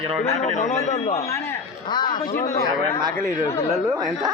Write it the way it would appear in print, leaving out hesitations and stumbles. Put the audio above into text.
20 మేకలు, 20 పిల్లలు. ఎంత?